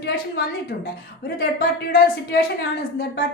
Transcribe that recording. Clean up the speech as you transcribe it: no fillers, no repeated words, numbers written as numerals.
Situation വന്നിട്ടുണ്ട്. ഒരു third പാർട്ടിയുടെ സിറ്റുവേഷനാണ്. Third party.